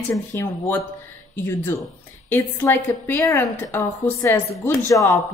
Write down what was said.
him what you do. It's like a parent who says, good job,